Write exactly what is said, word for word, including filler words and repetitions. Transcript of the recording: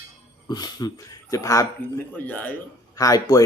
จะพา กินไม่ก็ใหญ่ หายป่วย